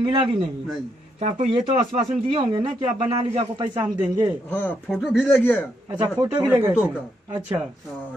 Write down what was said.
मिला भी नहीं? नहीं। तो आपको ये तो आश्वासन दिए होंगे ना कि आप बना लीजिए, आपको पैसा हम देंगे। हाँ, फोटो भी ले गया। अच्छा, फोटो भी ले गए थे। का। अच्छा। हाँ।